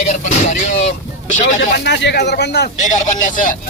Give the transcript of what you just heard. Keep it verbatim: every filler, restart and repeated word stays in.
एक हजार पन्नास, हरिओम. नऊशे पन्नास, एक हजार पन्नास. एक हजार पन्नास.